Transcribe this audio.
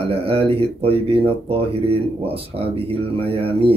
Ala alihi at-tayyibin at-tahirin wa ashabihil mayamin.